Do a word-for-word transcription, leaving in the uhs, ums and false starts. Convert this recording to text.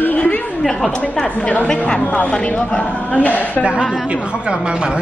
เดี๋ยวเขาต้องไปตัด เดี๋ยวต้องไปตัดต่อตอนนี้ก็แบบ เราอยาก ได้หนูเก็บเข้ากระมังมาแล้ว